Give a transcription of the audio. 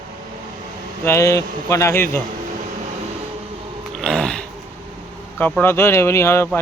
તો એ ફૂકો નાખી દીધો. કપડાં ધોઈને એની હવે.